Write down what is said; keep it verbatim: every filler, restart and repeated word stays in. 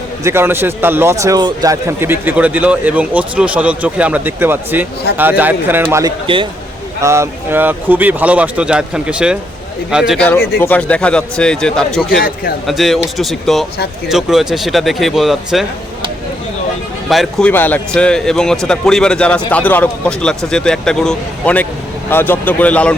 যে কারণে সে তার লসেও জায়েদ খানকে বিক্রি করে দিল এবং অশ্রু সজল চোখে আমরা দেখতে পাচ্ছি আহ, জায়েদ খানের মালিককে আহ, আহ, খুবই ভালোবাসতো জায়েদ খানকে সে, আহ, যেটার প্রকাশ দেখা যাচ্ছে এই যে তার চোখের যে অশ্রুসিক্ত চোখ রয়েছে সেটা দেখেই বোঝা যাচ্ছে। বাইরের খুবই মায়া লাগছে এবং হচ্ছে তার পরিবারে যারা আছে তাদেরও আরও কষ্ট লাগছে, যেহেতু একটা গরু অনেক আহ, যত্ন করে লালন।